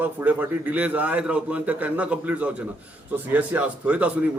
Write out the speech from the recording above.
फुडें फाटीं डिले जायत रावतलो आनी ते केन्ना कंप्लीट जावचें ना. सो सीएचसी थंयच आसूनी.